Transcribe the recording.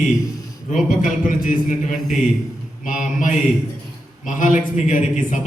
రూపకల్పన చేసినటువంటి మా అమ్మాయి మహాలక్ష్మి గారికి సభ.